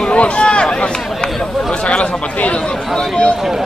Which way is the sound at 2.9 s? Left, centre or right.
Left.